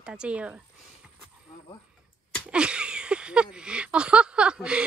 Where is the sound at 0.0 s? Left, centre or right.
Centre.